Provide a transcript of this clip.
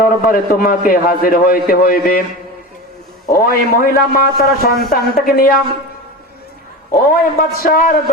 দরবারে তোমাকে হাজির হইতে হইবে। ওই মহিলা মা তার সন্তানটাকে নিয়ে ওই বাদশার।